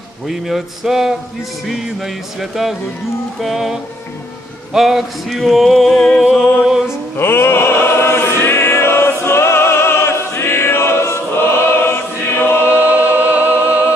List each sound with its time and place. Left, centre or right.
0.3 s a sound: centre
7.2 s choir: left
12.7 s music: right